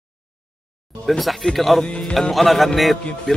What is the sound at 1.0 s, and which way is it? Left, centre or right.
Speech, centre.